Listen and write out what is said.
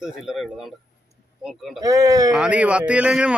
ചില്ലറ ഉള്ളു. നോക്കണ്ട. മതി, 10 കിലോയെങ്കിലും.